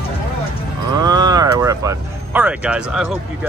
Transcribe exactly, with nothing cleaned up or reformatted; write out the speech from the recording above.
All right, we're at five. All right, guys, I hope you guys.